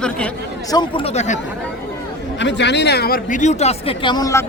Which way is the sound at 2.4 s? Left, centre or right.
Left.